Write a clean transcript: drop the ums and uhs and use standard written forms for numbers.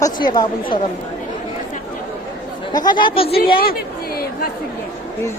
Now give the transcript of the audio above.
Fasulye var, bunu soralım. Ne kadar fasulye? Fasulye.